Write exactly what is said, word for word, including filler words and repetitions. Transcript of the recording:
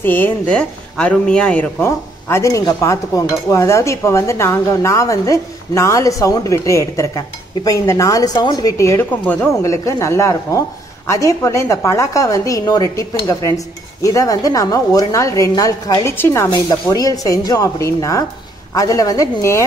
சேர்ந்து அருமையாக இருக்கும். அது நீங்கள் பார்த்துக்கோங்க. அதாவது இப்போ வந்து நாங்கள் நான் வந்து நாலு சவுண்ட் விட்டு எடுத்திருக்கேன். இப்போ இந்த நாலு சவுண்ட் விட்டு எடுக்கும்போதும் உங்களுக்கு நல்லா இருக்கும். அதே போல் இந்த பலாக்கா வந்து இன்னொரு டிப்புங்க ஃப்ரெண்ட்ஸ். இதை வந்து நாம் ஒரு நாள் ரெண்டு நாள் கழித்து நாம் இந்த பொரியல் செஞ்சோம் அப்படின்னா அதில் வந்து நே.